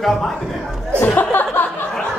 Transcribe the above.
Got my banana.